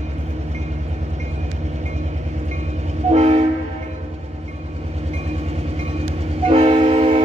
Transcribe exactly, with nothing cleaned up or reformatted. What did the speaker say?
(no speech)